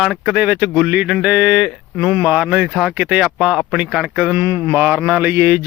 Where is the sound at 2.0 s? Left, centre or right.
Right.